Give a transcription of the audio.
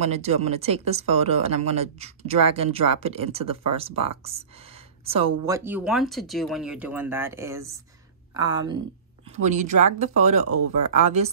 I'm going to take this photo and I'm going to drag and drop it into the first box. So what you want to do when you're doing that is, when you drag the photo over, obviously